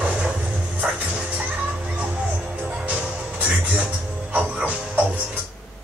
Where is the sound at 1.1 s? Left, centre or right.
Centre.